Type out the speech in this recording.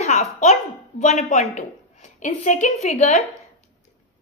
Half or 1/2. In second figure,